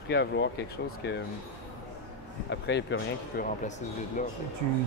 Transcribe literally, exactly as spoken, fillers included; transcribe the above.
Pris à vouloir quelque chose que après, il n'y a plus rien qui peut remplacer ce vide-là. Tu.